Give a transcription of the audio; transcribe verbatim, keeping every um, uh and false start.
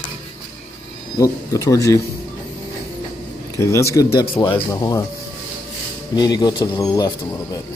Oh, go towards you. Okay, that's good depth-wise. Now, hold on. We need to go to the left a little bit.